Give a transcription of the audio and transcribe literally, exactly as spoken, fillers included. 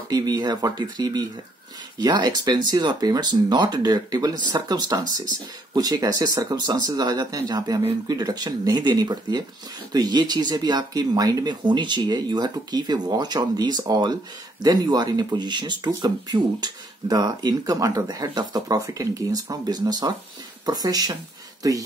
B है, forty three B है, या एक्सपेंसेस और payments not deductible in circumstances. कुछ एक ऐसे सर्कमस्टांसेस आ जाते हैं जहां पे हमें उनकी डिडक्शन नहीं देनी पड़ती है। तो ये चीजें भी आपकी माइंड में होनी चाहिए। You have to keep a watch on these all, then you are in a position to compute the income under the head of the profit and gains from business और profession. तो।